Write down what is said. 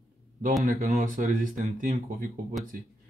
Doamne, că nu o să reziste în timp, că o fi copății.